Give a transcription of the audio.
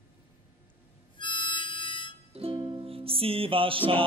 Sivaška.